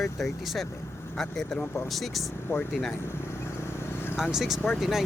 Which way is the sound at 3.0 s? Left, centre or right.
Left.